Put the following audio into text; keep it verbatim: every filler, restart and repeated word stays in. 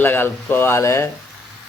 కలుపుకోవాలి.